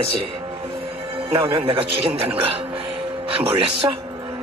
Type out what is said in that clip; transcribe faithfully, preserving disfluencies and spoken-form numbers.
나오면 내가 죽인다는 거 몰랐어?